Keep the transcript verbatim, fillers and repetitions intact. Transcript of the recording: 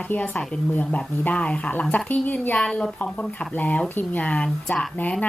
ที่จะใส่เป็นเมืองแบบนี้ได้ค่ะ หลังจากที่ยืนยันรถพร้อมคนขับแล้วทีมงานจะแนะน